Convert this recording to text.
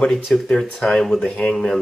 Somebody took their time with the hangman.